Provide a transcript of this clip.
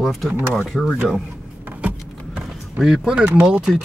Left it in rock. Here we go. We put it multi.